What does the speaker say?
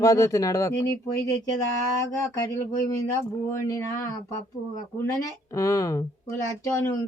పద్ధతి నడవ. నేను ఈ పొయ్యి తెచ్చేదాకా కట్టెల పొయ్యి మీద బువ్వ వండిన పప్పు కుండనే. వాళ్ళు వచ్చాను.